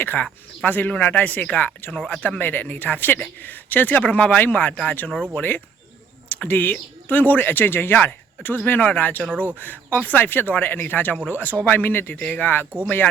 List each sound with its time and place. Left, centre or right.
0.0 s speech: left